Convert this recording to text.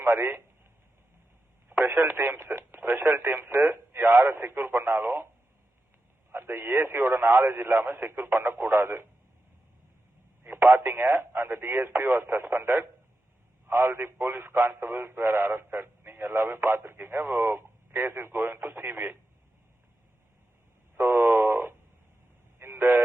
மாதிரி special teams யாரை secure பண்ணாலும் அந்த ஏசியோட நாலேஜ் இல்லாம செக்யூர் பண்ணக்கூடாது. நீங்க பாத்தீங்க, அந்த DSP was suspended, all the police constables were arrested. நீங்க எல்லாமே பார்த்துருக்கீங்க. Case is going to CBI. So இந்த